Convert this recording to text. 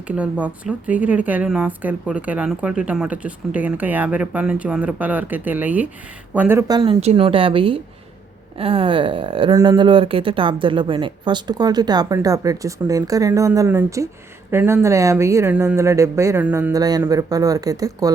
కిలోల బాక్సులు. 3 గ్రేడ్ కాయలు, నాసుకాయలు, పొడికాయలు, అన్ క్వాలిటీ టమాటా చూసుకుంటే కనుక 50 రూపాయల నుంచి 100 రూపాయల వరకు అయితే వెళ్ళాయి. 100 రూపాయల నుంచి 150, 200 వరకు అయితే టాప్ ధరలో పోయినాయి. First quality top and top rate చూసుకుంటే కనుక 200 నుంచి 250, 270, 280 రూపాయల వరకు అయితే.